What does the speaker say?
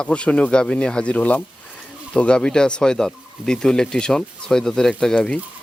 আকর্ষণীয় গাভী নিয়ে হাজির হলাম। তো গাভীটা 6 দাঁত, দ্বিতীয় ল্যাকটেশন, 6 দাঁতের একটা গাভী।